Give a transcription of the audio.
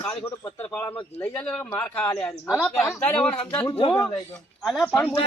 ખાલી ખોટું પથ્થર ફાળામાં લઈ જાય ને માર ખાવા લે યાર. અલા, પણ સમજા લેવાનું, સમજા તું. અલ્યા પણ.